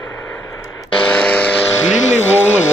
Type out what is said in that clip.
Длинные волны.